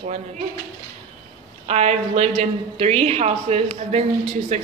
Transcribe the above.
I've lived in 3 houses. I've been to Six